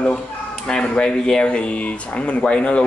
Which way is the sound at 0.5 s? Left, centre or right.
Centre.